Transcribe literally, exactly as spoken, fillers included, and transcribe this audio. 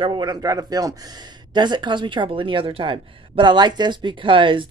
Trouble when I'm trying to film. Doesn't cause me trouble any other time. But I like this because